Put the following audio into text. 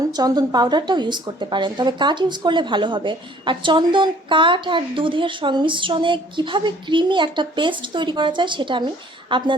চন্দন পাউডারটাও use করতে পারেন, তবে কাঠ ইউজ করলে ভালো হবে। আর চন্দন কাঠ আর দুধের সংমিশ্রণে কিভাবে ক্রিমি একটা পেস্ট তৈরি করা যায় সেটা আমি আপনাদের।